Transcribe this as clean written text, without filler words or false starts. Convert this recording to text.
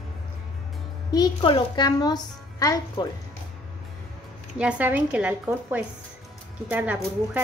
Y colocamos alcohol. Ya saben que el alcohol pues quita la burbuja.